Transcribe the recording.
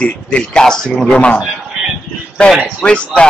Del Castrum romano. Bene, questa